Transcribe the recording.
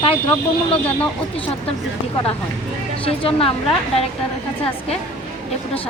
তাই দ্রব্যমূল্য যেন অতি সত্বর বৃদ্ধি করা হয়, সেই জন্য আমরা ডাইরেক্টরের কাছে আজকে ডেপুটেশন।